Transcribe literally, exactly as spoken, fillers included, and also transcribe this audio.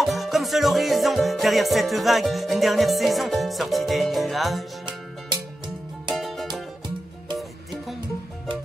Comme seul horizon, derrière cette vague, une dernière saison sortie des nuages. Faites des ponts.